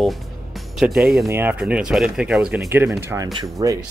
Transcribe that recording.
Today in the afternoon, so I didn't think I was going to get him in time to race.